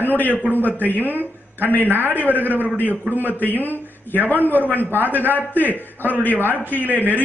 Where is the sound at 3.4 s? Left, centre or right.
Left.